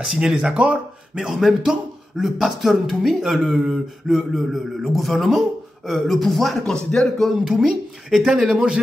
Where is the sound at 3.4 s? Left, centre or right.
Centre.